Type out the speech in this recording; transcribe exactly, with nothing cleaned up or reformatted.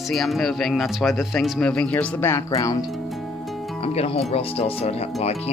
See, I'm moving. That's why the thing's moving. Here's the background. I'm gonna hold real still so it, well, I can't.